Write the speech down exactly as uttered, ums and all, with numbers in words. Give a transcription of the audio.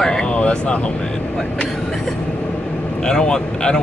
Oh, that's not homemade. What? I don't want. I don't.